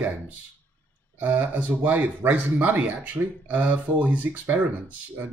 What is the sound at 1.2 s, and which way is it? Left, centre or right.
Speech, right.